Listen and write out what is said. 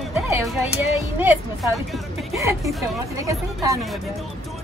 É, eu já ia ir mesmo, sabe? Então eu teria que aceitar, na verdade.